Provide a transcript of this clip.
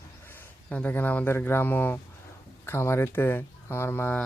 দেখেন আমাদের গ্রাম্য খামারিতে আমার মা।